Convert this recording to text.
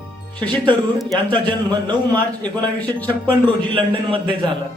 शशी थरूर यांचा जन्म 9 मार्च 1956 रोजी लंडनमध्ये झाला.